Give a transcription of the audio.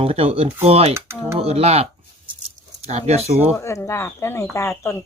เขาเจ้าเอิ้นก้อยเขาเอิ้นลาบ ลาบยโส เอิ้นลาบแล้วนี่จ้าต้น